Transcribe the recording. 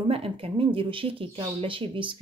ما أمكن من نديرو شي كيكة ولا شي بسكوي.